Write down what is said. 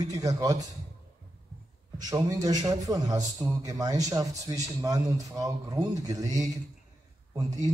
Gütiger Gott, schon in der Schöpfung hast du Gemeinschaft zwischen Mann und Frau Grund gelegt und